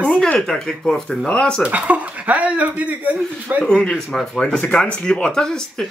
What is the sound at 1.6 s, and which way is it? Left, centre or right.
Speech, right.